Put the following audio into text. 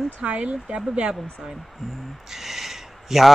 Teil der Bewerbung sein? Ja.